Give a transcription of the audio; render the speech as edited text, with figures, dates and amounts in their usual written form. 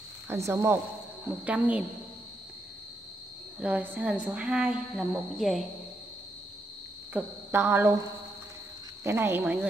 Hình số 1, 100.000. Rồi sang hình số 2 là một gì cực to luôn. Cái này mọi người.